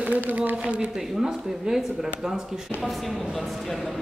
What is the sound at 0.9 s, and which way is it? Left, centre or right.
Speech, centre.